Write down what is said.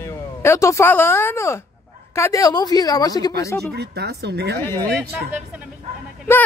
Eu tô falando! Cadê? Eu não vi. Mostra aqui pro pessoal. De gritar, são meia-noite. Deve ser na mesma. Não,